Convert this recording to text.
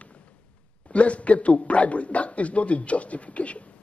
Let's get to bribery. That is not a justification.